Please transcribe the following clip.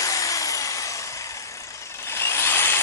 (no speech)